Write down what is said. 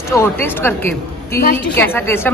Test करके कि कैसा टेस्ट है।